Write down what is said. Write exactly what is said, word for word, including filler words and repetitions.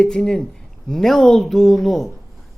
Ne olduğunu.